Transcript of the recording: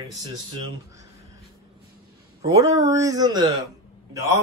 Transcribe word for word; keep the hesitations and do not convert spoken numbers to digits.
System. For whatever reason, the, the